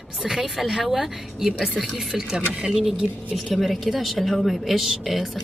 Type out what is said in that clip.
بس خايفة الهوا يبقى سخيف في الكاميرا. خليني أجيب الكاميرا كده عشان الهوا ما يبقاش سخيف.